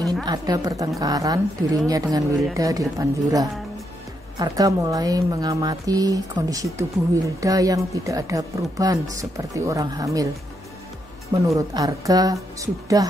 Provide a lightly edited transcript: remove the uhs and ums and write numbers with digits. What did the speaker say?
Ingin ada pertengkaran dirinya dengan Wilda di depan Yura. Arga mulai mengamati kondisi tubuh Wilda yang tidak ada perubahan seperti orang hamil. Menurut Arga, sudah